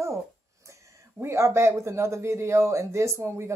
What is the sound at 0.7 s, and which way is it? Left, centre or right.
A woman's voice, right.